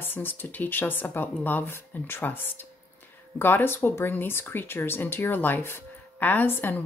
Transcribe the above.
Lessons to teach us about love and trust. Goddess will bring these creatures into your life as and